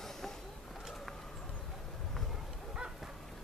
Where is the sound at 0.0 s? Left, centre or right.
Centre.